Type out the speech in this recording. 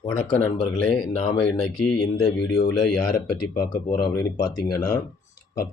வணக்கம் நண்பர்களே, நாம் இன்னைக்கு இந்த வீடியோவில் யாரை பற்றி பார்க்க போகிறோம் அப்படின்னு பார்த்தீங்கன்னா,